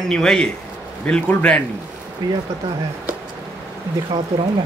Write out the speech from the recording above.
New है ये, बिल्कुल ब्रांड न्यू। भैया पता है, दिखा तो रहा हूँ मैं।